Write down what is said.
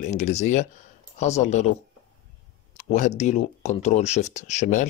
الإنجليزية. هظلله وهديله control shift شمال.